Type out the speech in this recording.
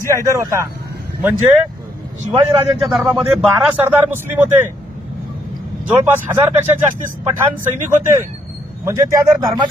हैदर होता. म्हणजे शिवाजीराजांच्या दरबारामध्ये 12 सरदार मुस्लिम होते, जवळपास 1000 पेक्षा जास्ती पठाण सैनिक होते. म्हणजे त्या जर धर्माच्या